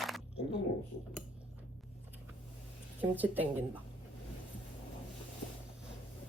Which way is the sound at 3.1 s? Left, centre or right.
Centre.